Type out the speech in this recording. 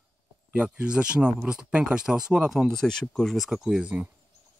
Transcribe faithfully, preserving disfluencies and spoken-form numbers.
Jak już zaczyna po prostu pękać ta osłona, to on dosyć szybko już wyskakuje z niej.